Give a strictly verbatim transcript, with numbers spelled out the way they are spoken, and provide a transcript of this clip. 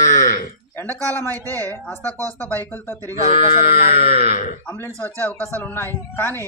ఎండాకాలం అయితే అస్తకోస్త బైకులతో తిరిగే అవకాశాలు ఉన్నాయి, అంబులెన్స్ వచ్చే అవకాశాలు ఉన్నాయి. కానీ.